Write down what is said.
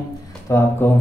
तो आपको।